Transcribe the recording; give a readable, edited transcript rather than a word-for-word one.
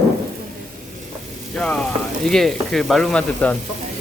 야, 이게 그 말로만 듣던.